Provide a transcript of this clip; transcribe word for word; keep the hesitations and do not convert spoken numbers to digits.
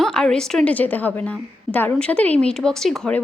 আর রেস্টুরেন্টে যেতে হবে না। দারুণ স্বাদের এই মিট বক্সটি ঘরে।